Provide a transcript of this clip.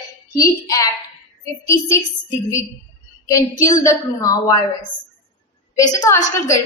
Heat at 56 degree can kill the coronavirus. वैसे तो आजकल।